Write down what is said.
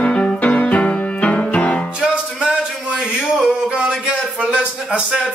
Just imagine what you're gonna get for listening. I said.